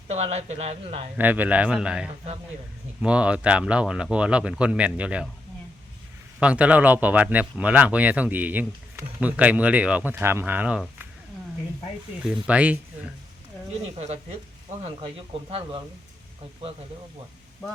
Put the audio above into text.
แต่ว่าหลายไปหลายมันหลาย หลายไปหลายมันหลาย เอาซ้ำนี่ล่ะ หมอเอาตามเล่าหั่นล่ะเพราะว่าเราเป็นคนแม่นอยู่แล้ว แม่น ฟังแต่เราประวัติเนี่ยหมอล่างพ่อใหญ่ท้องดียังมือไกลมือเละออกมาถามหาเรา ตื่นไปสิ ตื่นไป เอออยู่นี่ข่อยก็ทึกว่าหันข่อยอยู่กรมทางหลวงนี่ข่อยป่วยข่อยเลยว่าบวช